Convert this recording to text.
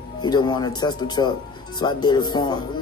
He just wanted a Tesla truck, so I did it for him.